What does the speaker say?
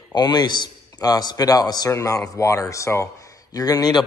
only spit out a certain amount of water. So you're gonna need a